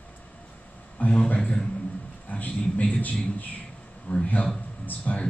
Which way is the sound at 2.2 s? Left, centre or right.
Left.